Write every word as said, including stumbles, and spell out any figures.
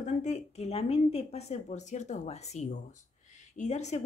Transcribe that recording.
Importante que la mente pase por ciertos vacíos y darse